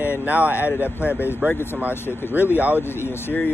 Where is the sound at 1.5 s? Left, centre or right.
Left.